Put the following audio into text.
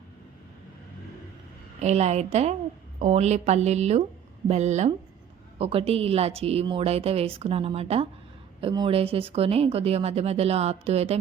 ఇలా అయితే ఓన్లీ పల్లీలు, బెల్లం, ఒకటి ఇలాచి, ఈ మూడు అయితే వేసుకున్నాను అనమాట. మూడు వేసేసుకొని కొద్దిగా మధ్య మధ్యలో ఆపుతూ అయితే.